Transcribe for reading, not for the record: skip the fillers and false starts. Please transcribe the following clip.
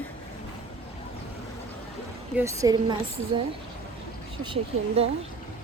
Göstereyim ben size. Şu şekilde.